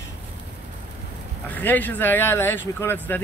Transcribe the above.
אחרי שזה היה על האש מכל הצדדים.